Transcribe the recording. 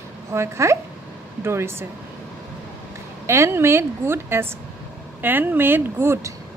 ভয় খাই দৌৰিছে। And made good.